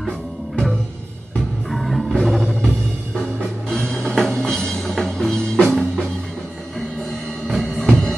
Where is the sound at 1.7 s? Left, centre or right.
Centre.